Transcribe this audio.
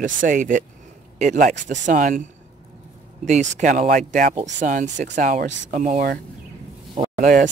To save it. It likes the sun. These kind of like dappled sun, 6 hours or more or less.